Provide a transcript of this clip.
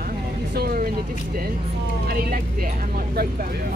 He saw her in the distance and he legged it and like rope burned.